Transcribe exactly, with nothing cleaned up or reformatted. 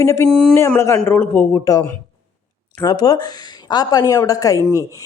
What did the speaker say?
പിന്നെ പിന്നെ നമ്മളെ കൺട്രോൾ പോകും കേട്ടോ. അപ്പോൾ ആ പണി അവിടെ കഴിഞ്ഞ്.